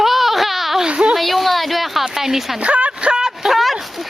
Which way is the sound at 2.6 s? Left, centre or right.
Right.